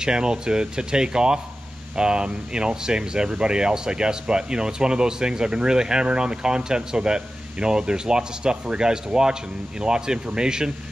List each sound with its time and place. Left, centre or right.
0.0 s speech: centre